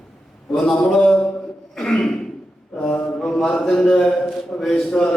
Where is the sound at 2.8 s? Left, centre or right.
Centre.